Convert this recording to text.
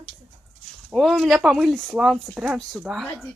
Ой, у меня помылись сланцы прям сюда.